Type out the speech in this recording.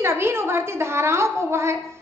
नवीन उभरती धाराओं को वह।